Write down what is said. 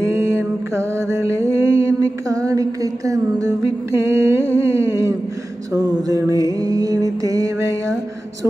என் காதலே என்னை காணிக்கை தந்து விட்டேன். சோதனை இனி தேவையா?